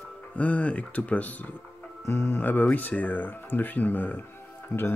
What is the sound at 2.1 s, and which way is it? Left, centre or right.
Speech, left.